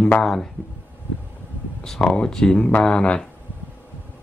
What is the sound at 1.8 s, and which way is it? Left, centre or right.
Speech, centre.